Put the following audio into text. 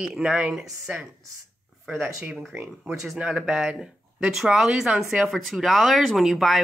9 cents for that shaving cream, which is not a bad. The trolley's on sale for $2 when you buy.